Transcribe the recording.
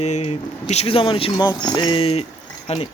Hiçbir zaman için hani.